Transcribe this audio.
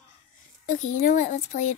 Okay, you know what? Let's play it.